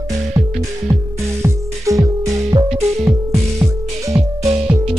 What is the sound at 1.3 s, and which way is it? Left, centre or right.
Music, right.